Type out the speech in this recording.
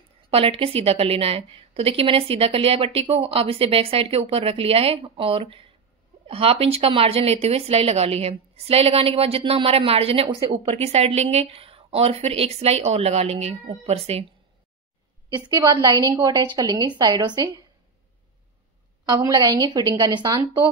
पलट के सीधा कर लेना है। तो देखिए मैंने सीधा कर लिया है पट्टी को। अब इसे बैक साइड के ऊपर रख लिया है और हाफ इंच का मार्जिन लेते हुए सिलाई लगा ली है। सिलाई लगाने के बाद जितना हमारा मार्जिन है उसे ऊपर की साइड लेंगे और फिर एक सिलाई और लगा लेंगे ऊपर से। इसके बाद लाइनिंग को अटैच कर लेंगे साइडों से। अब हम लगाएंगे फिटिंग का निशान। तो